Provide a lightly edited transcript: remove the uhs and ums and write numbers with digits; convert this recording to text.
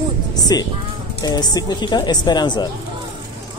Si, signifika esperanza.